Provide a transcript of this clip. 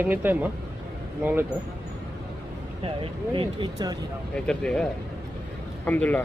Exactly time, huh? No later. Yeah, 8:30 now. 8:30, yeah. Alhamdulillah.